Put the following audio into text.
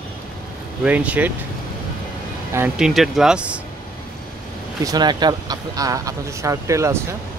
Rain shade and tinted glass. পিছনে একটা আপনাদের শার্ক টেল আছে।